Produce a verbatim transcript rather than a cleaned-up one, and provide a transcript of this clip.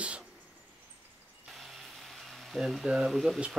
And uh, we've got this.